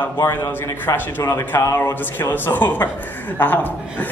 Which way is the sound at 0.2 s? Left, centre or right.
Left.